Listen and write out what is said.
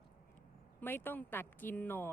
ไม่ต้องตัดกินหน่อ